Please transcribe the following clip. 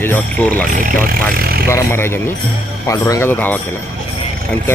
जेव्हा चोर लागले तेव्हा तुकाराम महाराजांनी पांडुरंगाचा धावा केला आणि त्या.